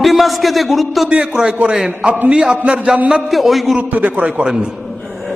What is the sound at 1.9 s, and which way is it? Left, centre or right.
Music, right.